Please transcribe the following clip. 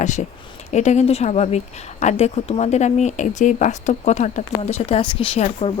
আসে, এটা কিন্তু স্বাভাবিক। আর দেখো, তোমাদের আমি যে বাস্তব কথাটা তোমাদের সাথে আজকে শেয়ার করব।